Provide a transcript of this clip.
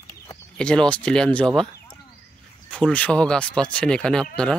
এটা হলো অস্ট্রেলিয়ান জবা, ফুলসহ গাছ পাচ্ছেন এখানে আপনারা।